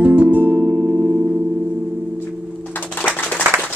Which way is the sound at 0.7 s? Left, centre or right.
Right.